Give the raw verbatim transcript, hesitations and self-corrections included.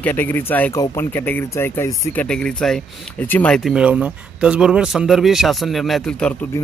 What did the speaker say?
कॅटेगरीचा आहे का ओपन कॅटेगरीचा आहे का एस सी कॅटेगरीचा आहे याची माहिती मिळवणं. त्याचबरोबर संदर्भीय शासन निर्णयातील तरतुदी.